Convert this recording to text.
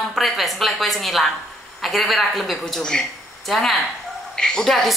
Emprit wes, engko lek kowe sing ilang. Akhirnya kowe ra gelem mbek bojomu. Jangan. Udah.